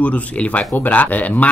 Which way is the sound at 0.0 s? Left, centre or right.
Left.